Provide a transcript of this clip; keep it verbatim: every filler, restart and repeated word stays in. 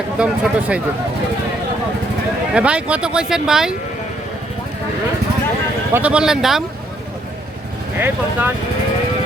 একদম ছোট সাইজের। এ ভাই, কত কইছেন ভাই? কত বললেন দাম? এই পঞ্চাশ।